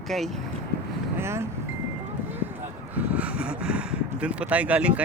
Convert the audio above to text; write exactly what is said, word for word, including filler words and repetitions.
Okay. Ayan. Doon po tayo galing.